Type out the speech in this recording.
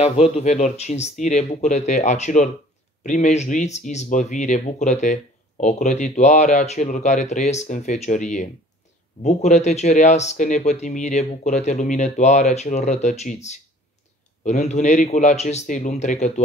A văduvelor cinstire, bucură-te, a celor primejduiți izbăvire, bucură-te, ocrotitoare a celor care trăiesc în feciorie. Bucură-te, cerească nepătimire, bucură-te, luminătoare a celor rătăciți. În întunericul acestei lumi trecătoare,